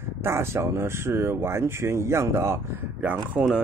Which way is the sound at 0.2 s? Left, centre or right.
Right.